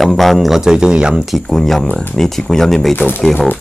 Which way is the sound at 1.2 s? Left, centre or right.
Centre.